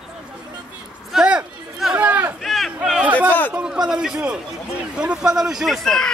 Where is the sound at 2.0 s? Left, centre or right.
Right.